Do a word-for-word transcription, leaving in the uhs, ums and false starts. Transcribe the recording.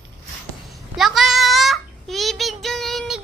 Loko! Bibidyo ni.